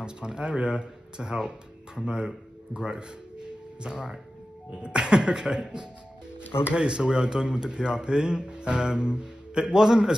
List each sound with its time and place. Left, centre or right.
0.0 s a man's voice: right